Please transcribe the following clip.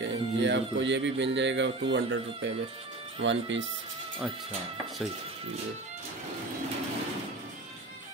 ये आपको ये भी मिल जाएगा 200 रुपये में वन पीस। अच्छा, सही। ये।